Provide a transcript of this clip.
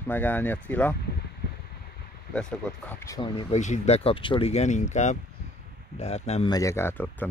Megállni a Cila. Beszokott kapcsolni, vagyis így bekapcsol, igen, inkább. De hát nem megyek át ott.